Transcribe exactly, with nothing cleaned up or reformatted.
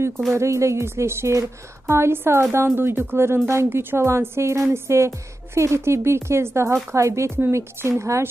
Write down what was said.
Duygularıyla yüzleşir. Halis Ağa'dan duyduklarından güç alan Seyran ise Ferit'i bir kez daha kaybetmemek için her